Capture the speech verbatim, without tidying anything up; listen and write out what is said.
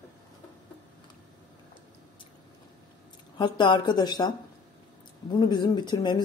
Hatta arkadaşlar bunu bizim bitirmemiz